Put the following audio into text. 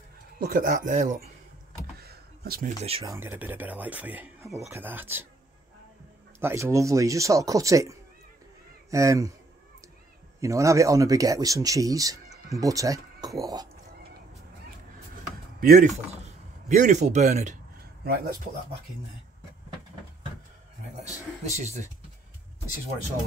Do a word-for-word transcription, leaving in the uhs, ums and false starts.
Look at that there, look. Let's move this round, get a bit of better light for you. Have a look at that. That is lovely. You just sort of cut it, um, you know, and have it on a baguette with some cheese and butter. Cool. Beautiful. Beautiful, Bernard. Right, let's put that back in there. Right, let's. This is the. This is what it's all